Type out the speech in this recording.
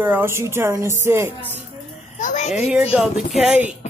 Girl, she turning 6. And here go the cake.